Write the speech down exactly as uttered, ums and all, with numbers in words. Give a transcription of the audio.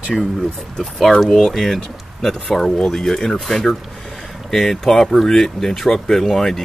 To the firewall and, not the firewall, the uh, inner fender, and pop riveted it, and then truck bed lined.